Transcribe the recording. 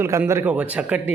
అందరికీ ఒక చక్కటి.